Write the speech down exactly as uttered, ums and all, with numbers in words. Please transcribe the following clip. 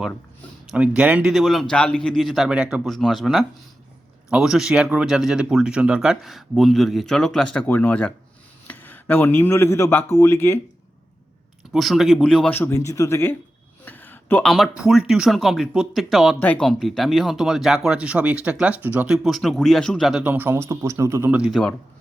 পারবে। আমি গ্যারান্টি দিয়ে বললাম, যা লিখে দিয়েছে তার বাইরে একটা প্রশ্ন আসবে না। অবশ্যই শেয়ার করবে যাদের যাদের ফুল টিউশন দরকার বন্ধুদেরকে। চলো ক্লাসটা করে নেওয়া যাক। দেখো, নিম্নলিখিত বাক্যগুলিকে প্রশ্নটা কি বুলীয় ভাষ্য ভেনচিত্র থেকে। তো আমার ফুল টিউশন কমপ্লিট, প্রত্যেকটা অধ্যায় কমপ্লিট। আমি এখন তোমাদের যা করাচ্ছি সব এক্সট্রা ক্লাস, তো যতই প্রশ্ন ঘুরিয়ে আসুক যাতে তোমার সমস্ত প্রশ্নের উত্তর তোমরা দিতে পারো।